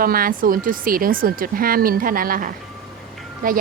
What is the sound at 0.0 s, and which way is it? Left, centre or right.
Speech, right.